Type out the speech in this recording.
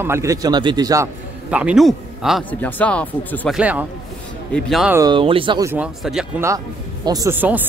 Malgré qu'il y en avait déjà parmi nous, hein, c'est bien ça, hein, faut que ce soit clair, hein, eh bien, on les a rejoints. C'est-à-dire qu'on a, en ce sens,